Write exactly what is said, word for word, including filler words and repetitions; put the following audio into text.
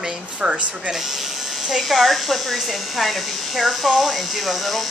First, we're gonna take our clippers and kind of be careful and do a little